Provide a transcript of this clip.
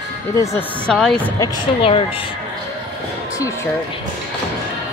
It is a size extra large t-shirt.